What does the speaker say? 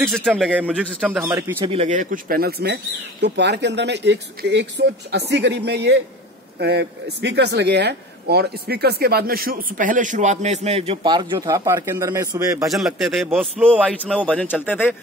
System लगे, music system हमारे पीछे भी लगे हैं कुछ पैनल्स में। तो पार्क के अंदर में 180 करीब में ये स्पीकर्स लगे हैं। और स्पीकर्स के बाद में पहले शुरुआत में इसमें जो पार्क जो था, पार्क के अंदर में सुबह भजन लगते थे, बहुत स्लो वाइट्स में वो भजन चलते थे।